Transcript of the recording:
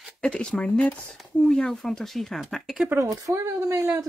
Het is maar net hoe jouw fantasie gaat. Nou, ik heb er al wat voorbeelden mee laten